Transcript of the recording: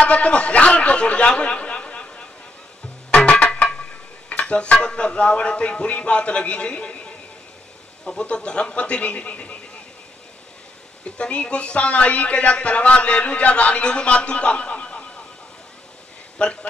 तो तुम हजारों को छोड़ जाओगे। दशकंधर रावण तो बुरी बात लगी जी। अब वो तो धर्मपत्नी इतनी गुस्सा आई कि जा तलवार ले लूं जा रानियों में मार दूंगा, पर।